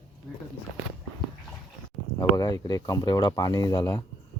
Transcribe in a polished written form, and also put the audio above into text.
हा बघा, इकडे कमरे एवढा पाणी झाला.